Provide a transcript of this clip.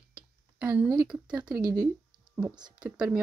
Un hélicoptère téléguidé. Bon, c'est peut-être pas le meilleur.